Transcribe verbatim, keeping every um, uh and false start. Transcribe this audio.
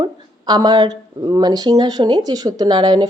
আমার মানে সিংহাসনে যে সত্যনারায়ণের।